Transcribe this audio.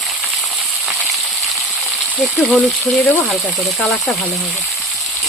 একটু হলুদ ছড়িয়ে দেবো হালকা করে, কালারটা ভালো হবে।